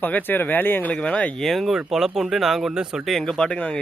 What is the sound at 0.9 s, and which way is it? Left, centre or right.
Speech, left.